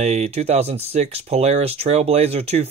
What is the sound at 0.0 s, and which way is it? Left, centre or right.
Speech, right.